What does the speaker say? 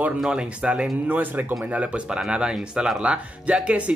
No la instalen, no es recomendable pues para nada instalarla, ya que si